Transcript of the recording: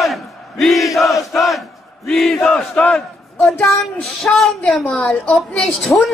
Widerstand! Widerstand! Und dann schauen wir mal, ob nicht